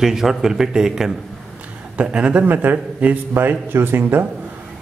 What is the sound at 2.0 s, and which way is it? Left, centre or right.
Speech, right.